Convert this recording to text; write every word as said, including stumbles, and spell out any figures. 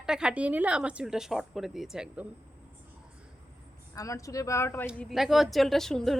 একটা খাটিয়ে নিলে আমার চুলটা শর্ট করে দিয়েছে একদম। আমার চুলের বারোটা বাজিয়ে দিয়েছে। দেখো ওর চুলটা সুন্দর।